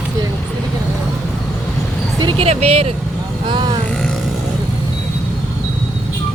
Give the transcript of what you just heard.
சிரிக்கிற வேறு. ஆ.